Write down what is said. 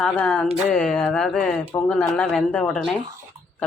சாதம் வந்து அதாவது பொங்கல் நல்லா வெந்த உடனே.